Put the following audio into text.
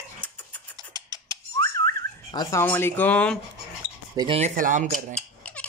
अस्सलाम वालेकुम। देखें ये सलाम कर रहे हैं।